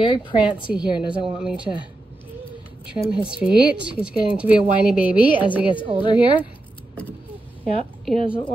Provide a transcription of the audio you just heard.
Very prancy here and doesn't want me to trim his feet. He's getting to be a whiny baby as he gets older here. Yeah, he doesn't